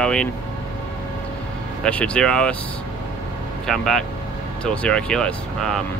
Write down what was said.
In. That should zero us, come back till 0 kilos.